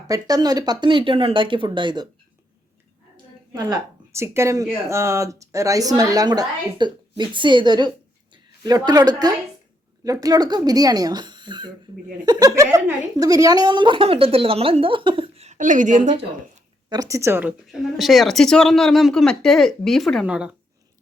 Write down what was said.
പെട്ടെന്ന് ഒരു 10 മിനിറ്റ് കൊണ്ട് ഉണ്ടാക്കിയ ഫുഡാണ് ഇത്. നല്ല ചിക്കനും റൈസും എല്ലാം കൂടെ ഇട്ട് മിക്സ് ചെയ്തൊരു ലൊട്ടിലൊടുക്ക് ബിരിയാണിയോ? ബിരിയാണി. പേരെന്നാടി? ഇത് ബിരിയാണിയൊന്നും പറയാൻ പറ്റത്തില്ല. നമ്മളെന്തോ അല്ലേ വിജി, എന്തോ ഇറച്ചിച്ചോറ്. പക്ഷേ ഇറച്ചിച്ചോറെന്ന് പറയുമ്പോൾ നമുക്ക് മറ്റേ ബീഫ് ഇടണോടാ.